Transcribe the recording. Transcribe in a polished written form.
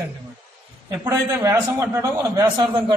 అంటే ఎప్పుడైతే వ్యాసం అంటాడో మనం వ్యాసార్థం.